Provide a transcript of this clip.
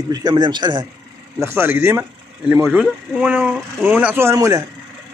باش يكمل يمسح لها الأخطاء القديمة اللي موجودة ونعطوها لمولاها.